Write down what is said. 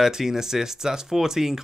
13 assists. That's 14